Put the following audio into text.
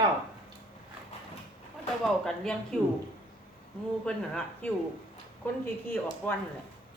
ว ว่าจะเว้ากันเรื่องคิว หมู่เพิ่นนั่นล่ะคิวคนขี้ๆออกก่อนนั่นแหละ